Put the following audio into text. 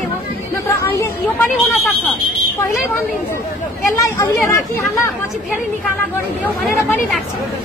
हो, नत्र अहिले यो पनि हुन सक्छ, पहिल्यै भनिदिन्छु, यसलाई अहिले राखिहाल, पछि फेरि निकाला गरिदियो भनेर पनि राख्छ।